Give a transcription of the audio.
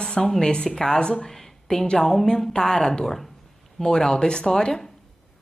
Nesse caso, tende a aumentar a dor. Moral da história?